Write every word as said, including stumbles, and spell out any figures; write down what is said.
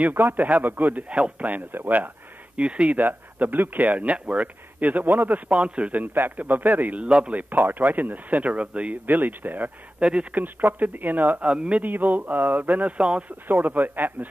You've got to have a good health plan, as it were. You see that the Blue Care Network is one of the sponsors, in fact, of a very lovely part right in the center of the village there that is constructed in a, a medieval uh, Renaissance sort of an atmosphere.